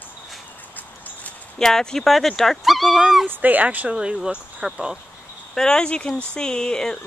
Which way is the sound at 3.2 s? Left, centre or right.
Right.